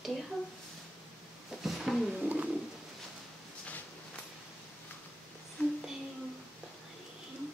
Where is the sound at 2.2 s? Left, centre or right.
Centre.